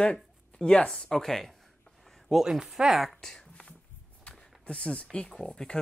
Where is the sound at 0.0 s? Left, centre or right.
Left; by 2.4 s centre.